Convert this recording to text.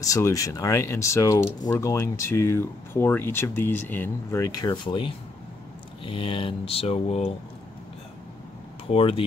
solution. All right, and so we're going to pour each of these in very carefully. And so we'll pour the